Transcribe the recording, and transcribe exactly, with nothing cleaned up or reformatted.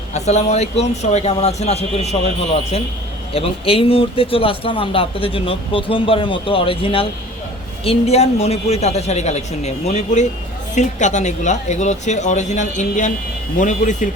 আসসালামু আলাইকুম, সবাই কেমন আছেন? আশা করি সবাই ভালো আছেন। এবং এই মুহূর্তে চলে আসলাম আমরা আপনাদের জন্য প্রথমবারের মতো অরিজিনাল ইন্ডিয়ান মণিপুরি তাঁতের শাড়ি কালেকশন নিয়ে। মণিপুরি সিল্ক কাতান এগুলা, এগুলো হচ্ছে original Indian Manipuri silk.